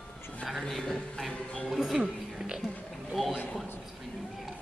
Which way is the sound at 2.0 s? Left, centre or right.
Right.